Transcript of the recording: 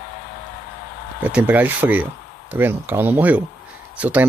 A tempestade freia. Tá vendo? O carro não morreu. Se eu tá em